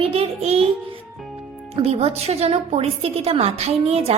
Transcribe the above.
কোভিডের এই বিভৎসজনক পরিস্থিতিটা মাথায় নিয়ে।